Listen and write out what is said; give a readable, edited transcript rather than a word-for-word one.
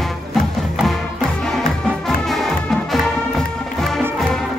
(no speech)